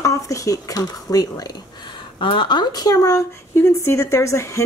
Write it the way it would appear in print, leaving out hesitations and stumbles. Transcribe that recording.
Off the heat completely. On camera, you can see that there's a hint.